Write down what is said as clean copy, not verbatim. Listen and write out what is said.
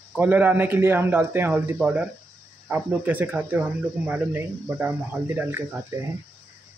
Colour आने के लिए हम डालते हैं हल्दी पाउडर। आप लोग कैसे खाते हो हम लोग को मालूम नहीं, बट हम हल्दी डाल के खाते हैं।